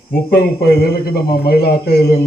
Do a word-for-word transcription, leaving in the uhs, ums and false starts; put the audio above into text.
ముప్పై ముప్పై ఐదేళ్ల కింద మా మహిళా అక్క.